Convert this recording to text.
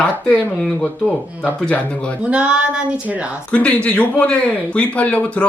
라떼 먹는 것도 나쁘지 않는 것 같아요. 무난하니 제일 나았어. 근데 이제 요번에 구입하려고.